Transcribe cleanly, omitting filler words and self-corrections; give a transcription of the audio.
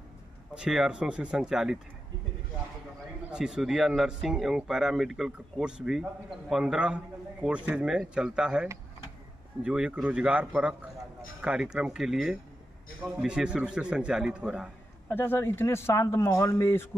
6 वर्षों से संचालित है। सिसोदिया नर्सिंग एवं पैरामेडिकल का कोर्स भी 15 कोर्सेज में चलता है, जो एक रोजगार परक कार्यक्रम के लिए विशेष रूप से संचालित हो रहा है। अच्छा सर, इतने शांत माहौल में स्कूल।